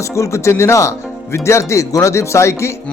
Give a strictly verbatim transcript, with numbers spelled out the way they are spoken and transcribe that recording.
స్కూల్కు చెందిన విద్యార్థి గుణదీప్ సాయికి.